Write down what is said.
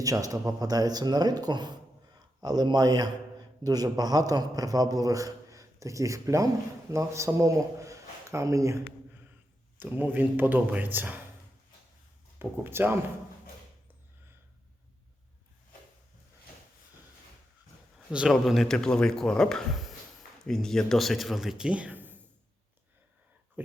Часто попадається на ринку, але має дуже багато привабливих таких плям на самому камені, тому він подобається покупцям. Зроблений тепловий короб, він є досить великий.